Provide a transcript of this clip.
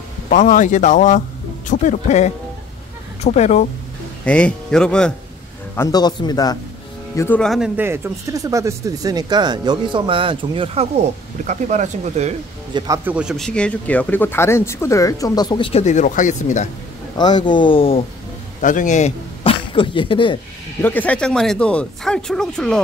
빵아, 이제 나와. 초베르페 초베르. 에이, 여러분, 안 더겁습니다. 유도를 하는데 좀 스트레스 받을 수도 있으니까 여기서만 종료를 하고 우리 카피바라 친구들 이제 밥 주고 좀 쉬게 해줄게요. 그리고 다른 친구들 좀 더 소개시켜 드리도록 하겠습니다. 아이고, 나중에 아이고, 얘는 이렇게 살짝만 해도 살 출렁출렁.